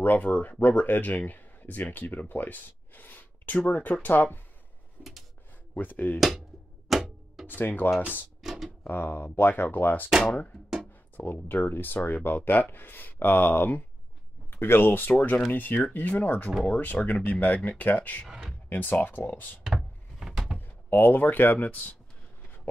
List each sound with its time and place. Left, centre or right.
0.0 s speech: left
5.0 s a sound: left
5.8 s speech: left
6.1 s speech: centre
6.9 s music: centre
7.4 s speech: left
8.4 s a sound: centre
8.8 s speech: left
10.2 s speech: centre
11.4 s speech: left
19.6 s a sound: centre
20.5 s speech: left